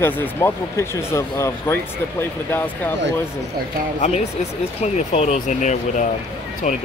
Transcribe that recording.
Because there's multiple pictures of greats that play for the Dallas Cowboys. And I mean, it's plenty of photos in there with Tony.